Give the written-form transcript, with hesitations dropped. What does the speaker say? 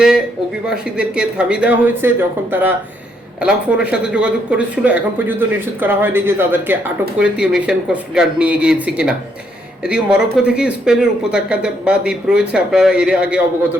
অভিবাসীদেরকে থামিয়ে দেওয়া হয়েছে যখন তারা অ্যালার্ম ফোনের সাথে যোগাযোগ করেছিল। এখন পর্যন্ত নিশ্চিত করা হয়নি যে তাদেরকে আটক করে Tunisian coast guard নিয়ে গিয়েছে কিনা। এদিকে মরক্কো থেকে স্পেনের উপত্যকা বা দ্বীপ রয়েছে, আপনারা এর আগে অবগত।